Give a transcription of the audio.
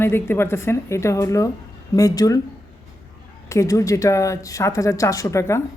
দেখতে পারতেছেন এটা হলো মেজুল খেজুর, যেটা ৭,৪০০ টাকা।